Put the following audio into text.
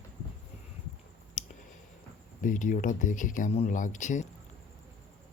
ভিডিওটা দেখে কেমন লাগছে?